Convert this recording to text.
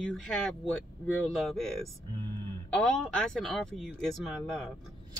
You have what real love is. All I can offer you is my love.